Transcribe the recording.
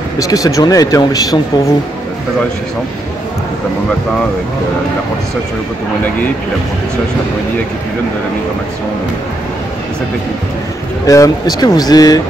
Est-ce que cette journée a été enrichissante pour vous? Très enrichissante, notamment le matin avec l'apprentissage sur le Kotomo-Nage, puis l'apprentissage l'après-midi avec les plus jeunes de la mise en action de cette technique. Est-ce que vous